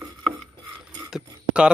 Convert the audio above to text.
تے کر۔